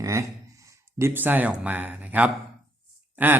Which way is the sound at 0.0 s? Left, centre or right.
Right.